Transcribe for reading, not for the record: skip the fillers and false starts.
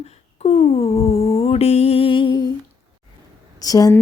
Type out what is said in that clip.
കൂടി.